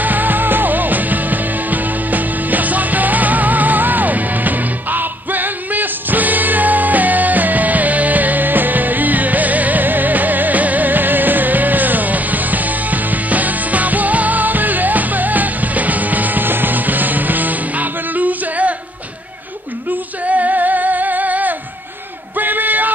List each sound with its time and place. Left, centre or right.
0.0 s music: right
19.9 s female singing: right
22.4 s a sound: right